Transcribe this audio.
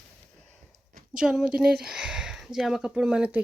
জন্মদিনের জামা কাপড় মানে তো।